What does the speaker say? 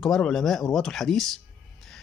كبار العلماء ورواة الحديث.